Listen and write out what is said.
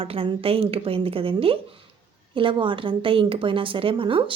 Water అంతా ఇంకిపోయింది కదండి. ఇలా వాటర్ అంతా ఇంకిపోయినా సరే మనం